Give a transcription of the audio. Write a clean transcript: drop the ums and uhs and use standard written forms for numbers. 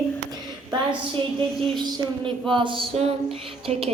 Ben şeyde Dirsin Livas'ın tek.